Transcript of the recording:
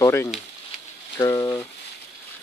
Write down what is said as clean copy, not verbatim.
Touring ke.